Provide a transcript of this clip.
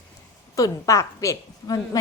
ตุ๋นปากเป็ดมัน